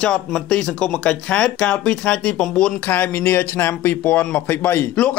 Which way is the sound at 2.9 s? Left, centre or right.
Left.